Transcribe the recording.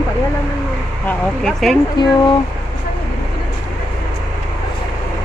Pareha lang man, ma'am. Ah, okay. Thank you.